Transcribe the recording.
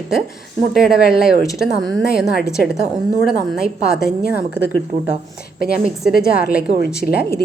മുട്ടയുടെ വെള്ളം ഒഴിച്ചിട്ട് നന്നായി ഒന്ന് അടിച്ചെടുത്താൽ ഒന്നുകൂടെ നന്നായി പതഞ്ഞ് നമുക്കിത് കിട്ടും കേട്ടോ. ഇപ്പം ഞാൻ മിക്സിയുടെ ജാറിലേക്ക് ഒഴിച്ചില്ല, ഇത്.